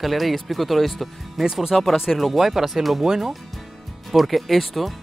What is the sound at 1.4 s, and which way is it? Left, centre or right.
Speech, right.